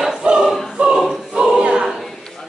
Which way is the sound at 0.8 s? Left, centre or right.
Right.